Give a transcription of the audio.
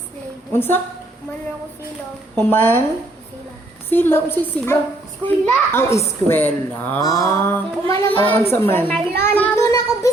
Unsa? Human ako sila. Human? Sila. Sila, unsa sila? Eskwela. Aw, eskwela. Human naman. Oh, unsa man? Dito na ko.